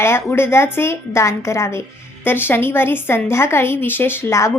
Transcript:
काळ्या उडदाचे दान करावे. तर शनिवारी संध्याकाळी विशेष लाभ.